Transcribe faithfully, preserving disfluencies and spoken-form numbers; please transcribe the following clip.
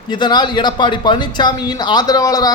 இதனால் எடப்பாடி பழனிசாமியின் ஆதரவாளராக.